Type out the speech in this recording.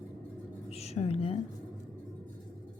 Şöyle.